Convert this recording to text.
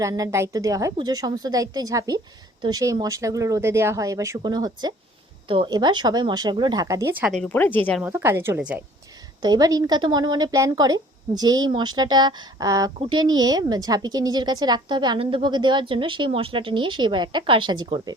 রান্নার দায়িত্ব দেওয়া হয়, পুজোর সমস্ত দায়িত্বই ঝাঁপির। তো সেই মশলাগুলো রোদে দেওয়া হয়, এবার শুকনো হচ্ছে। তো এবার সবাই মশলাগুলো ঢাকা দিয়ে ছাদের উপরে যে যার মতো কাজে চলে যায়। তো এবার ইনকা তো মনে মনে প্ল্যান করে যেই মশলাটা কুটে নিয়ে ঝাঁপিকে নিজের কাছে রাখতে হবে আনন্দভোগে দেওয়ার জন্য, সেই মশলাটা নিয়ে সে এবার একটা কারসাজি করবে।